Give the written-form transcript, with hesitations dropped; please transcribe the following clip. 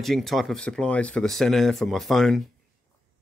Type of supplies for the center, for my phone.